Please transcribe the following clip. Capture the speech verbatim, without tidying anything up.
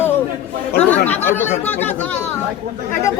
অল্প খান, অল্প খান, অল্প খান। এটা।